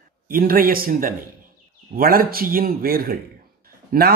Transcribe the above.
இன்றைய சிந்தனை: வளர்ச்சியின் வேர்கள். நாம்.